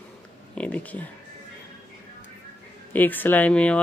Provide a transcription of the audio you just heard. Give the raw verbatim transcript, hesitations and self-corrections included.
ये देखिए एक सिलाई में और।